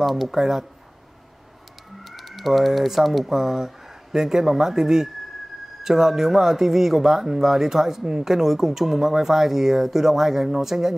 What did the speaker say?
Vào mục cài đặt, rồi sang mục liên kết bằng mã TV. Trường hợp nếu mà TV của bạn và điện thoại kết nối cùng chung một mạng Wi-Fi thì tự động hai cái nó sẽ nhận.